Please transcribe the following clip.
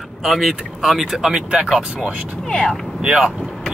Amit te kapsz most. Yeah. Ja.